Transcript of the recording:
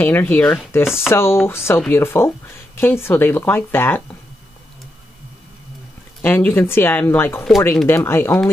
Here. They're so, so beautiful. Okay, so they look like that. And you can see I'm like hoarding them. I only